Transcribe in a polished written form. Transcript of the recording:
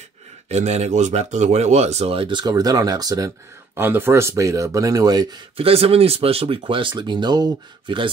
And then it goes back to what it was. So I discovered that on accident on the first beta. But anyway, if you guys have any special requests, let me know. If you guys